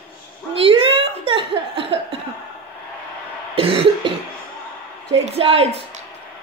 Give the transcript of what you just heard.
Yeah! Change sides.